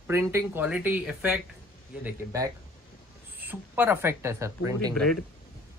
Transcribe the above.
Printing quality, effect, ये देखिए back super effect है सर प्रिंटिंग।